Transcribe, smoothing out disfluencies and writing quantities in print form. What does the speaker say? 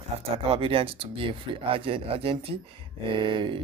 After Khama Billiat to be a free agent.